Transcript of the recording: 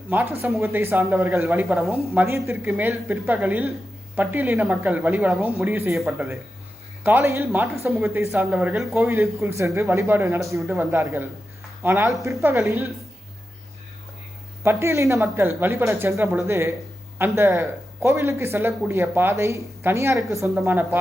மாற்று சமூகத்தை சார்ந்தவர்கள் வழிபடவும், மதியத்திற்கு மேல் பிற்பகலில் பட்டியலின மக்கள் வழிபடவும் முடிவு செய்யப்பட்டது. காலையில் மாற்று சமூகத்தை சார்ந்தவர்கள் கோவிலுக்குள் சென்று வழிபாடு நடத்திவிட்டு வந்தார்கள். ஆனால் பிற்பகலில் பட்டியலின மக்கள் வழிபடச் சென்ற பொழுது அந்த கோவிலுக்கு செல்லக்கூடிய பாதை தனியாருக்கு சொந்தமான.